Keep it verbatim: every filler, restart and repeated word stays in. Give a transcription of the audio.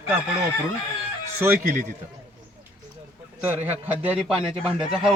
कापड वापरून सोय केली तिथं. तर ह्या खाद्य आणि पाण्याच्या भांड्याचा हा.